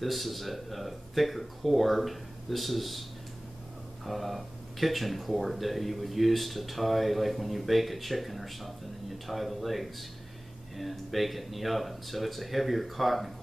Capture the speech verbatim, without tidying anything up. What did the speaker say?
This is a, a thicker cord. This is a kitchen cord that you would use to tie, like when you bake a chicken or something and you tie the legs and bake it in the oven. So it's a heavier cotton.